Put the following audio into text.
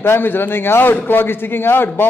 Time is running out, clock is ticking out, bomb.